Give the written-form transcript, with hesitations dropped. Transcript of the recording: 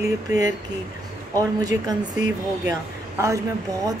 लिए प्रेयर की और मुझे कंसीव हो गया। आज मैं बहुत।